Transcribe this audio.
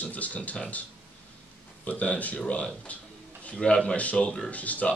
Discontent. But then she arrived. She grabbed my shoulder. She stopped.